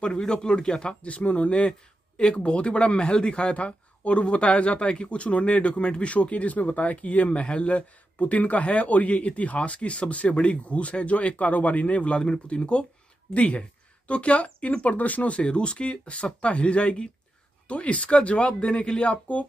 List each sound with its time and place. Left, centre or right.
0.0 s speech: centre
1.0 s speech: left
15.4 s speech: left